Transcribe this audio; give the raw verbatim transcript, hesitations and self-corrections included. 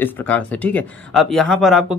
इस प्रकार से, ठीक है। अब यहाँ पर आपको।